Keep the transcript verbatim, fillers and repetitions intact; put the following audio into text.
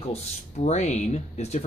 Sprain is different.